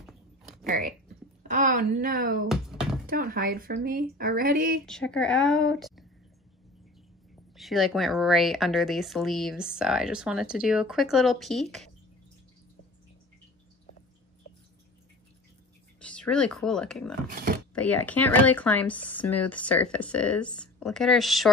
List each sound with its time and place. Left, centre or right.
1.5 s speech: right
2.4 s a sound: centre
3.1 s speech: right
4.8 s speech: centre
7.5 s speech: centre
16.0 s speech: centre